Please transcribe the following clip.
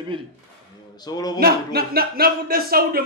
2. Osobola oba omutuufu. Navudde Saudi.